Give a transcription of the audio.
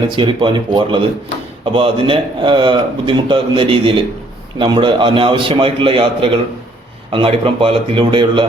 ചീറിപ്പാഞ്ഞ് പോകാറുള്ളത്. അപ്പോൾ അതിനെ ബുദ്ധിമുട്ടാകുന്ന രീതിയിൽ നമ്മുടെ അനാവശ്യമായിട്ടുള്ള യാത്രകൾ അങ്ങാടിപ്പുറം പാലത്തിലൂടെയുള്ള.